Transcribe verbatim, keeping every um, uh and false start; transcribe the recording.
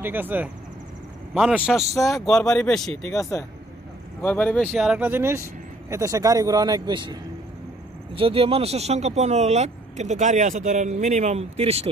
ঠিক আছে, মানুষ আসছে, ঘর বাড়ি বেশি, ঠিক আছে, ঘর বাড়ি বেশি। আর একটা জিনিস, এদেশে গাড়ি ঘোড়া অনেক বেশি। যদিও মানুষের সংখ্যা পনেরো লাখ, কিন্তু গাড়ি আছে ধরেন মিনিমাম তিরিশ লাখ।